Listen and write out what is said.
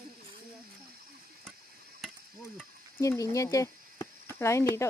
Nyias ntim nyias ces lawv ntim rau.